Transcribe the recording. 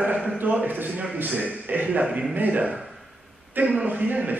Respecto, este señor dice, es la primera tecnología en la